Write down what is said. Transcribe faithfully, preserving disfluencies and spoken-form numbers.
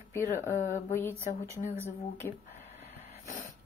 Пір боїться гучних звуків.